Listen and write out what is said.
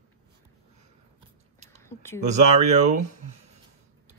Lazario.